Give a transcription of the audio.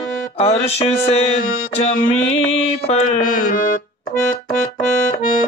अर्श से ज़मीं पर।